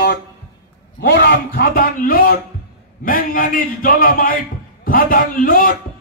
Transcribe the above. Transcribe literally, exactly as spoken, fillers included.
মোরাম খাদান লুট, manganese dolomite খাদান লুট।